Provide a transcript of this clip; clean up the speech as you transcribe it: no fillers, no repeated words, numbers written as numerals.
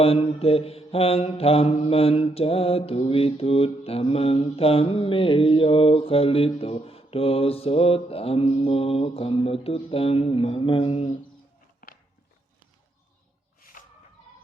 Vandehaṃ dhammañca duvidhuttamaṃ, dhamme yo khalito doso, dhammo khamatu taṃ mamaṃ.